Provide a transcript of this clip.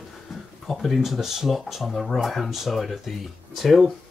Pop it into the slot on the right hand side of the till.